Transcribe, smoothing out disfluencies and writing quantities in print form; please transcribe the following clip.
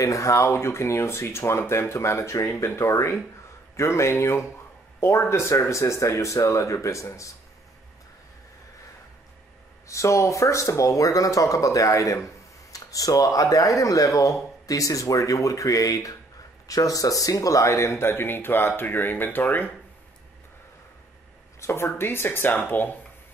And how you can use each one of them to manage your inventory, your menu, or the services that you sell at your business. So first of all, we're going to talk about the item. So at the item level, this is where you would create just a single item that you need to add to your inventory. So for this example,